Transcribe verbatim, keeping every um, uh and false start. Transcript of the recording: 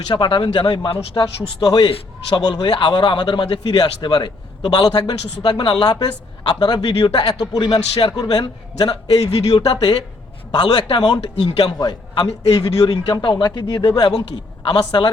পয়সা পাঠাবেন যেন এই মানুষটা সুস্থ হয়ে সবল হয়ে আবারও আমাদের মাঝে ফিরে আসতে পারে। তো ভালো থাকবেন, সুস্থ থাকবেন, আল্লাহ হাফেজ। আপনারা ভিডিওটা এত পরিমাণ শেয়ার করবেন যেন এই ভিডিওটাতে ভালো একটা অ্যামাউন্ট ইনকাম হয়। আমি এই ভিডিওর ইনকামটা ওনাকে দিয়ে দেবো এবং কি আমার স্যালারি।